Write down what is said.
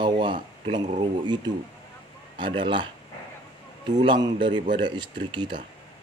Bahwa tulang rorobot itu adalah tulang daripada istri kita.